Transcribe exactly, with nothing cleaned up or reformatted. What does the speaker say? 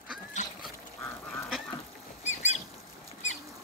(no speech)